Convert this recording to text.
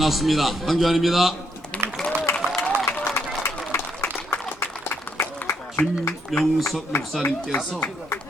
반갑습니다. 황교안입니다. 김명석 목사님께서.